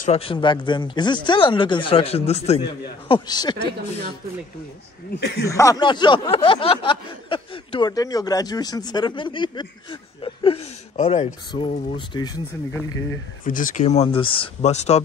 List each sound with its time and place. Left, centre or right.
0.0 s speech: left
5.1 s speech: left
5.5 s speech: centre
13.4 s speech: left